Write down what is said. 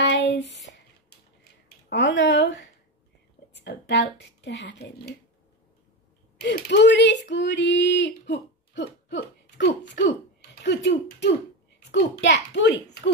Guys all know what's about to happen. Booty scooty! Hoo, hoo, hoo, scoot, scoot, scoot, doo, doo, scoot that booty, scoot.